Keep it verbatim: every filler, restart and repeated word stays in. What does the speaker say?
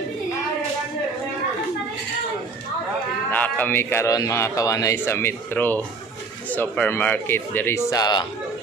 Na kami karon mga kawanay sa Metro Supermarket diri sa.